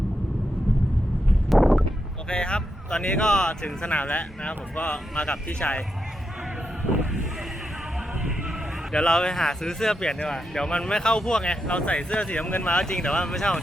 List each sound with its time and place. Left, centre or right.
1.5 s a sound: centre
2.3 s speech: left
3.8 s speech: left
4.7 s speech: left
8.9 s speech: centre
11.7 s speech: left
12.5 s speech: left
12.8 s speech: centre